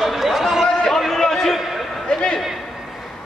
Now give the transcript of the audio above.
Yürü açık. Emir.